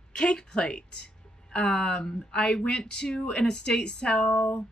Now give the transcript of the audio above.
Cake plate. I went to an estate sale.